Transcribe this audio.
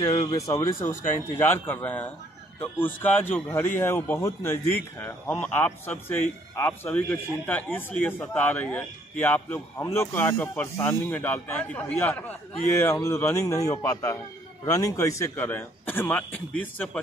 बेसब्री से उसका इंतज़ार कर रहे हैं। तो उसका जो घड़ी है वो बहुत नज़दीक है। हम आप सभी की चिंता इसलिए सता रही है कि आप लोग हम लोग को आकर परेशानी में डालते हैं कि भैया ये हम लोग रनिंग नहीं हो पाता है, रनिंग कैसे करें। 20 से